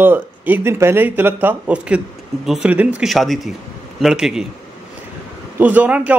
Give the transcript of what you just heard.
एक दिन पहले ही तिलक था और उसके दूसरे दिन उसकी शादी थी लड़के की। तो उस दौरान क्या